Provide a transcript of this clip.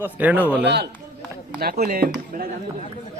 এটা বলে। না কইলে।